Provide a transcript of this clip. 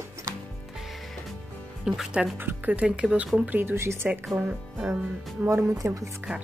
Importante porque eu tenho cabelos compridos e secam, demoram muito tempo a secar.